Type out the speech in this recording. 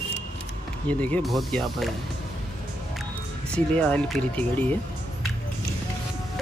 ये देखिए बहुत गैप आया है, इसीलिए ऑयल पी रही थी गाड़ी ये।